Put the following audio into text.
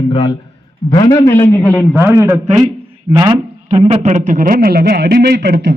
என்றால் வனவிலங்குகளின் வாழிடத்தை நாம் துன்பப்படுத்துகிறோம் அல்லது அடிமைப்படுத்துகிறோம்.